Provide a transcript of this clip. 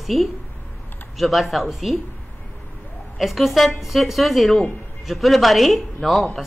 Aussi. Je barre ça aussi. Est-ce que ce 0, je peux le barrer? Non, parce